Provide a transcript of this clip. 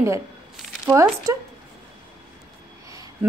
First.